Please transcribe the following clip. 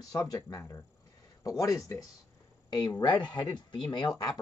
Subject matter. But what is this? A red-headed female.